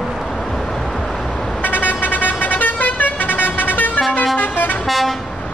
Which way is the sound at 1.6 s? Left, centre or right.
Left.